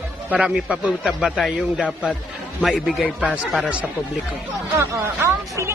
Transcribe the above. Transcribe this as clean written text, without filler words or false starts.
Marami pa po ba tayong dapat maibigay pa para sa publiko? Oo. Feeling